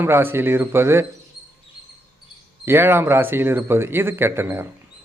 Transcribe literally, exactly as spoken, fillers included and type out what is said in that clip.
ராசியில் இருப்பது, ஏழாம் ராசியில் இருப்பது, இது கெட்ட நேரம்.